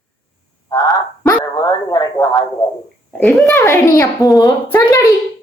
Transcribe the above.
என்ன வேணி அப்போ சொல்லடி.